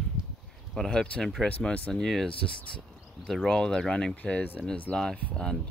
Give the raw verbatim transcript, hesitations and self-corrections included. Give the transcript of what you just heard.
What I hope to impress most on you is just the role that running plays in his life and.